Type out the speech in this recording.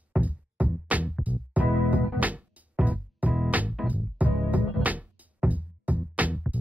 (no speech)